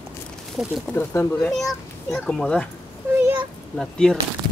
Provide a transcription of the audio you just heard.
Estoy tratando de acomodar la tierra.